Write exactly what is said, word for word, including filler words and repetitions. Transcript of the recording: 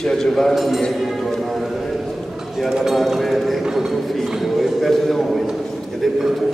A Giovanni, ecco tua madre, e alla madre, ecco tuo figlio, è per noi ed è per tutti.